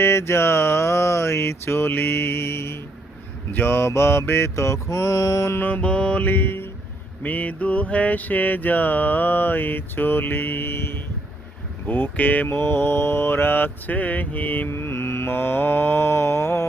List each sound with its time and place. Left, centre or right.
0.0 s mantra: left
5.5 s mantra: left
5.8 s music: centre; by 6.7 s left
7.2 s mantra: left
14.7 s mantra: left